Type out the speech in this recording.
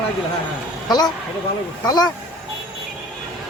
ফালা ফালা।